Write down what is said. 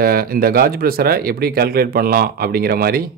இந்த காஜ் ப்ரெஷரை எப்படி கால்குலேட் பண்ணலாம் அப்படிங்கிற மாதிரி.